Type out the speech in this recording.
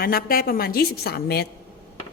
นับได้ประมาณ 23 เม็ด